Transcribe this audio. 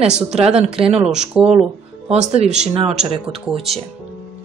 Je sutradan krenula u školu, ostavivši naočare kod kuće.